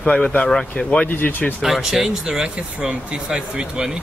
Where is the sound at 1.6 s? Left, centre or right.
Centre.